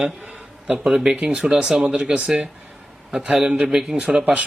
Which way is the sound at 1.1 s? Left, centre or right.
Right.